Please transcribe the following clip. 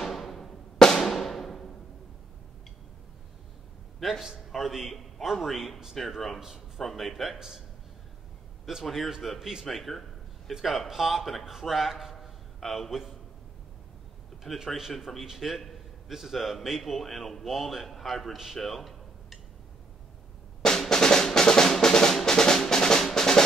Next are the Armory snare drums from Mapex. This one here is the Peacemaker. It's got a pop and a crack with the penetration from each hit. This is a maple and a walnut hybrid shell.